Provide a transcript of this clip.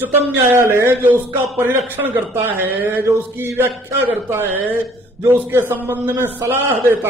उच्चतम न्यायालय जो उसका परिरक्षण करता है, जो उसकी व्याख्या करता है, जो उसके संबंध में सलाह देता।